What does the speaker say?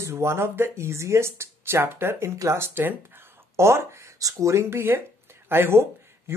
One of the easiest chapter in class 10th और scoring भी है। I hope.